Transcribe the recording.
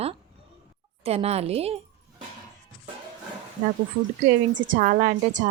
తెనాలి. నాకు food cravings చాలా అంటే చాలా.